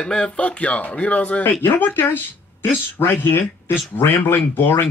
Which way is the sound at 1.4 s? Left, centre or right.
Left.